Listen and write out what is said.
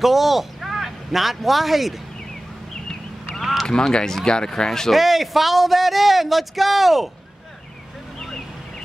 Goal. Not wide. Come on, guys, you gotta crash those. Hey, follow that in. Let's go.